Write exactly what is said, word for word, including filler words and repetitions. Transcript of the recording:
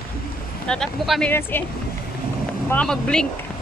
Tatakbo kami kasi baka mag-blink.